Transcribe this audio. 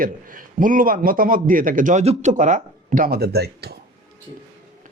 মূল্যবান মতামত দিয়ে তাকে জয়যুক্ত করা, এটা আমাদের দায়িত্ব।